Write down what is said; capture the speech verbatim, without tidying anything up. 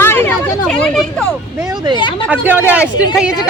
আজকে আমাদের আইসক্রিম খাইয়েছে।